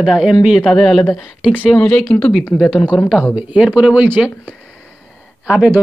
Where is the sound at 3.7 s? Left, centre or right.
Right.